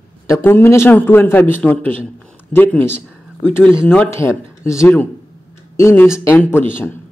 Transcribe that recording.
The combination of 2 and 5 is not present. That means it will not have 0 in its end position.